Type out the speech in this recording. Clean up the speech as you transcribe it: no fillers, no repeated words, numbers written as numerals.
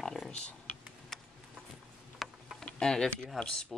Matters. And if you have